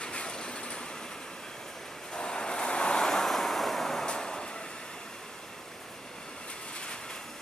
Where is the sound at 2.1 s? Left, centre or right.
Left.